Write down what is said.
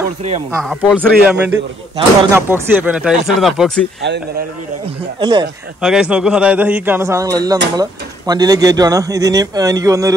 Upholstery ചെയ്യാൻ വേണ്ടി ഞാൻ പറഞ്ഞ അപ്പോക്സി പിന്നെ ടൈൽസിന്റെ അപ്പോക്സി അല്ലേ? ഗൈസ് നോക്കൂ, അതായത് ഈ കാണുന്ന സാധനങ്ങളെല്ലാം നമ്മൾ വണ്ടിയിലേക്ക് കയറ്റുവാണ്. ഇതിനിയും എനിക്ക് വന്നൊരു